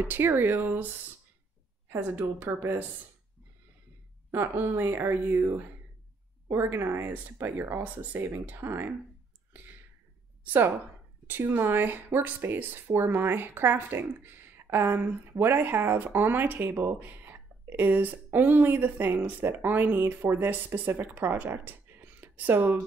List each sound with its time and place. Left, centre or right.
0.0 s speech: right
1.9 s speech: right
4.3 s speech: right
7.5 s speech: right
7.8 s speech: right
10.4 s a woman's voice: right